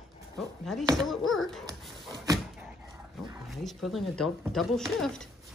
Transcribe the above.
Oh, Maddie's still at work. Oh, Maddie's pulling a double shift.